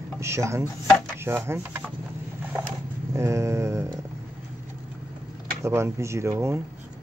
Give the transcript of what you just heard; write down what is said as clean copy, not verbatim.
الشحن، شاحن. طبعا بيجي لهون.